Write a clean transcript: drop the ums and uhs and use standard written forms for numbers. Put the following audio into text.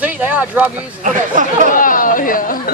See, they are drug users. Look at that. Wow, yeah.